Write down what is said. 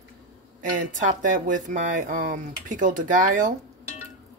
And top that with my pico de gallo.